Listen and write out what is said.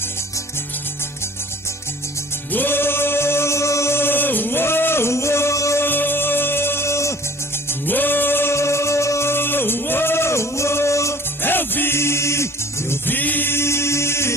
Oh, oh, oh, oh, oh, oh, eu vi, eu vi.